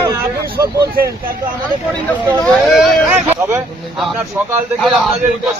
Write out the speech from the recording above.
আপনি সব বলছেন, তারপর আমাদের তবে আপনার সকাল থেকে আপনাদের।